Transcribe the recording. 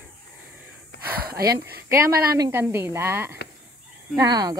Ayan, kaya maraming kandila. Ah,